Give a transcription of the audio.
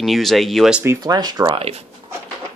Use a USB flash drive.